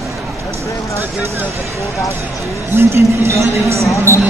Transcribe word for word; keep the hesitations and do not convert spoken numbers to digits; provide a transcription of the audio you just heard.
Yesterday when I was leaving, there was a full box of cheese. Lincoln.